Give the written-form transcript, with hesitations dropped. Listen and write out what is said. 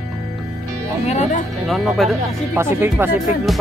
Yang merah dah. No, beda. Pasifik, Pasifik dulu.